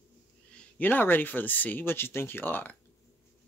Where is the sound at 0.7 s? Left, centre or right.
Left.